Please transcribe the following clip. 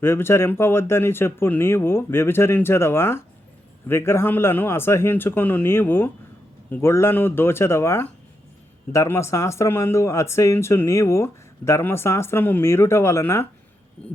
వ్యభిచరింపవద్దని చెప్పు నీవు వ్యభిచరించెదవా? విగ్రహములను అసహ్యించుకొను నీవు గుళ్ళను దోచెదవా? ధర్మశాస్త్రమందు అతిశయించు నీవు ధర్మశాస్త్రము మీరుట వలన.